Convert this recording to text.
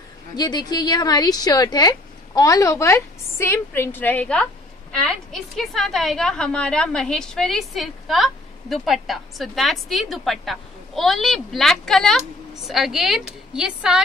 ये देखिए, ये हमारी शर्ट है, all over same print रहेगा एंड इसके साथ आएगा हमारा महेश्वरी सिल्क का dupatta. So that's the dupatta, only black colour. Again ये सारे।